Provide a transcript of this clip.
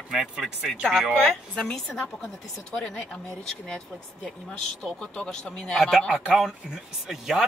Netflix, HBO. Tako je. Zamisli napokon da ti se otvorio ne američki Netflix gdje imaš toliko toga što mi nemamo. A kao, ja.